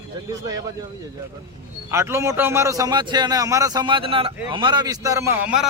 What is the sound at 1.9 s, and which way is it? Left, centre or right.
A man's voice, centre.